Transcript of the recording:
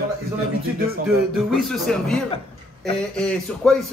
Ils ont l'habitude de oui se servir. Et sur quoi ils se